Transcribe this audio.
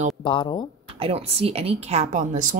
Bottle. I don't see any cap on this one.